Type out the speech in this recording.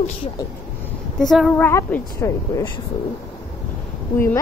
Strike. This is a rapid strike Urshifu. We.